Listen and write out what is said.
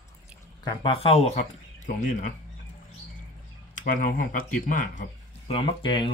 ก๋างป่าเข้าอะครับ ช่วงนี้นะ บ้านเฮาฮ้องผักกีบม้าครับ เปิ้นเอามาแกง